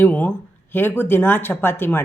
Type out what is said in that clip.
ನೀವು ಹೇಗೂ ದಿನಾ ಚಪಾತಿ ಮಾಡಿ.